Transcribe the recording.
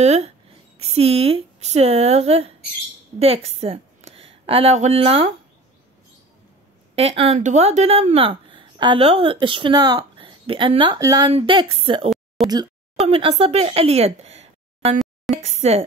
Xi, xeur, dex. Alors l'un est un doigt de la main. Alors شفنا بأن l'index من أصابع اليد. L'index.